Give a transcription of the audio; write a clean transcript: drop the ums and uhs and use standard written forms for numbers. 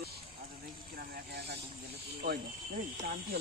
আচ্ছা দেখি কিরম একা একা ডুব দিলে। ওই দেখ, শান্তি।